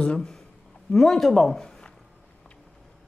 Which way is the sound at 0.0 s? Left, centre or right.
Centre.